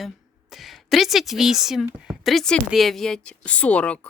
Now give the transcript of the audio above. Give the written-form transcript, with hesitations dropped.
38, 39, 40.